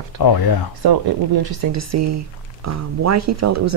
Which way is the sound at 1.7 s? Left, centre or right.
Right.